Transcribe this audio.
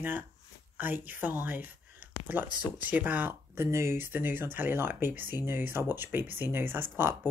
At 85. I'd like to talk to you about the news on telly, like BBC News. I watch BBC News. That's quite